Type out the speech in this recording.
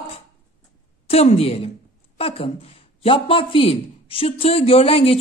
Yaptım diyelim. Bakın yapmak fiil. Şu t görülen